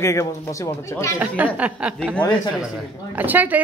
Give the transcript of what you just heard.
Cake है मौसी, बहुत अच्छा टेस्टी है, बहुत अच्छा टेस्टी। अच्छा।